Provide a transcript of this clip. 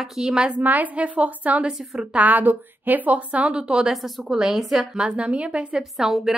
Aqui, mas mais reforçando esse frutado, reforçando toda essa suculência. Mas na minha percepção, o